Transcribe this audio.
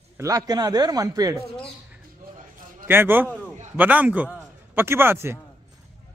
लाख के ना दे मन पेड़। क्या को? बादाम को? पक्की बात से।